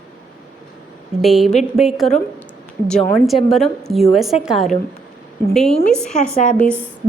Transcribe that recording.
David ബേക്കറും John ജമ്പറും USA-ക്കാരും ഡേമിസ് ഹസാബിസ്.